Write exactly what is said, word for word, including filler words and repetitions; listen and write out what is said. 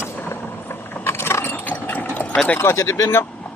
ไปแต่ก็เจ็ดสิบเซนครับ